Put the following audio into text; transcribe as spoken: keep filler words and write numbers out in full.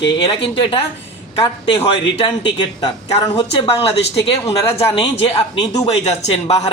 এরা কিন্তু এটা কাটতে হয় রিটার্ন টিকিটটা, কারণ হচ্ছে বাংলাদেশ থেকে ওনারা জানে যে আপনি দুবাই যাচ্ছেন। বাহার।